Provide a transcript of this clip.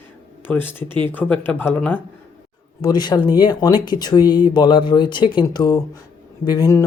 পরিস্থিতি খুব একটা ভালো না। বরিশাল নিয়ে অনেক কিছুই বলার রয়েছে, কিন্তু বিভিন্ন।